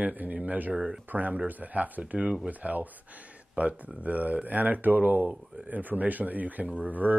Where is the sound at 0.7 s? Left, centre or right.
Centre.